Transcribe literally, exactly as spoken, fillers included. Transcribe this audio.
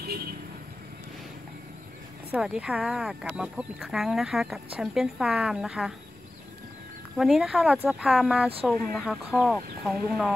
สวัสดีค่ะ กลับมาพบอีกครั้งนะคะกับแชมเปี้ยนฟาร์มนะคะ วันนี้นะคะเราจะพามาชมนะคะคอกของลุงน้